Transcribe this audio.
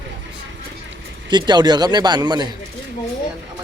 พริกเจ้าเดียวกับในบ้านมันบ่เนี่ย